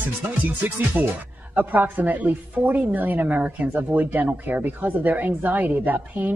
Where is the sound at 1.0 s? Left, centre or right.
Right.